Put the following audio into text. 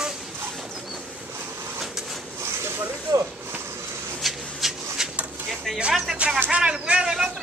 Chaparrito. Que te llevaste a trabajar al güero el otro.